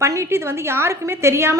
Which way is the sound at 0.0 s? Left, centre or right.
Right.